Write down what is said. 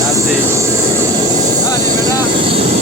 আছে।